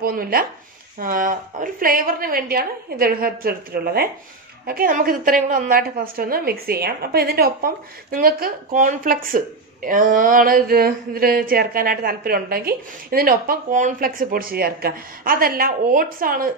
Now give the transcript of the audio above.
കുഴപ്പമൊന്നുമില്ല. ഒരു ഫ്ലേവറിന് വേണ്ടിയാണ് ഇത് ഹെർബ്സ് എടുത്തിട്ടുള്ളത്. ഓക്കെ, നമുക്കിത് ഇത്രയും കൂടെ നന്നായിട്ട് ഫസ്റ്റ് ഒന്ന് മിക്സ് ചെയ്യാം. അപ്പോൾ ഇതിന്റെ ഒപ്പം നിങ്ങൾക്ക് കോൺഫ്ലെക്സ് ആണ് ഇതിൽ ചേർക്കാനായിട്ട് താല്പര്യം ഉണ്ടെങ്കിൽ ഇതിന്റെ ഒപ്പം കോൺഫ്ലെക്സ് പൊടിച്ച് ചേർക്കുക. അതല്ല ഓട്സ് ആണ്.